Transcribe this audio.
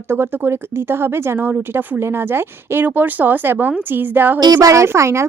গর্ত গর্ত করে দিতে হবে যেন রুটিটা ফুলে না যায়। এর উপর সস এবং চিজ দেওয়া হয়েছে। এবারে ফাইনাল।